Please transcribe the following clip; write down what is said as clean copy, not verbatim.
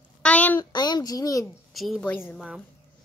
I am Genie and Genie Boy's mom.